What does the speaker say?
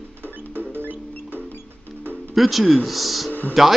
Bitches! Die.